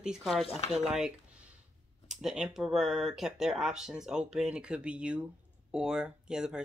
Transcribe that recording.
These cards, I feel like the Emperor kept their options open. It could be you or the other person.